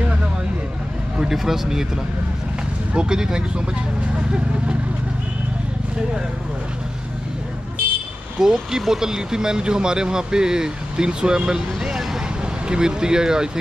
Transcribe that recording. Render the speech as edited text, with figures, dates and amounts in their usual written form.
कोई डिफरेंस नहीं है इतना। Okay ji, thank you so much. Coke की बोतल ली थी मैंने, जो हमारे वहाँ पे 300 ml की मिलती है, I think.